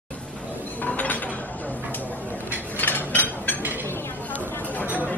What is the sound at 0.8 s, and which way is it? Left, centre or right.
Clink, left.